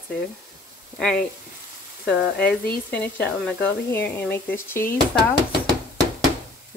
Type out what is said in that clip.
Alright, so as these finish up, I'm gonna go over here and make this cheese sauce.